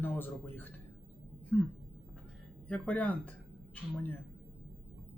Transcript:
На озеро поїхати. Як варіант, чому ні?